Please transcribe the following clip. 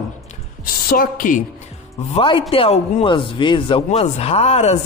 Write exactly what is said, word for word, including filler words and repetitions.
Só que vai ter algumas vezes, algumas raras